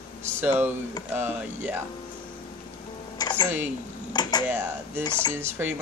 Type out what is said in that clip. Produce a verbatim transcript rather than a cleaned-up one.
So, uh, yeah. So, yeah, this is pretty much.